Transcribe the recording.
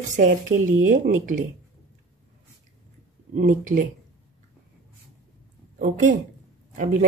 सैर के लिए निकले, निकले। ओके, अभी मैं।